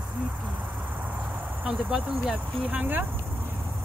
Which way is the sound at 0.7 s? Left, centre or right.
Right.